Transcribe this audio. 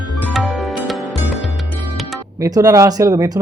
மிதுன ராசி அல்லது மிதுன